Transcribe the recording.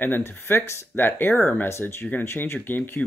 And then to fix that error message, you're going to change your GameCube